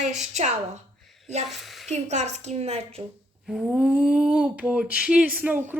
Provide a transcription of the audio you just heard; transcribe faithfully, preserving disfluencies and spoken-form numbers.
Ciała, jak w piłkarskim meczu. Uuu, pocisnął.